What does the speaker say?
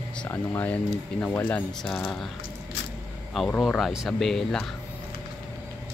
Sa ano nga yan pinawalan? Sa Aurora, Isabela.